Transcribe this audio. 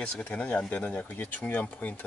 ABS가 되느냐 안 되느냐, 그게 중요한 포인트.